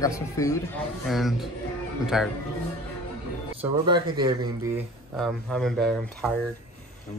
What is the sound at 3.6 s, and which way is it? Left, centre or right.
Speech, centre.